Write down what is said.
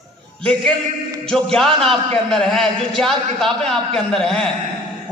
लेकिन जो ज्ञान आपके अंदर है, जो चार किताबें आपके अंदर हैं,